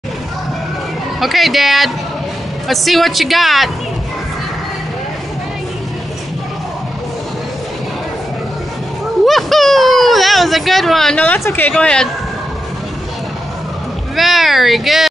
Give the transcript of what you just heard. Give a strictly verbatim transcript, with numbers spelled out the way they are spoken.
Okay, Dad. Let's see what you got. Woohoo! That was a good one. No, that's okay. Go ahead. Very good.